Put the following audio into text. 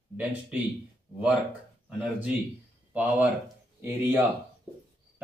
Density, work, energy, power, area।